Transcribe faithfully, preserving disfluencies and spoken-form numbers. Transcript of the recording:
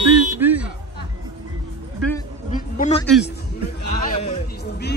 B B B B Bono East.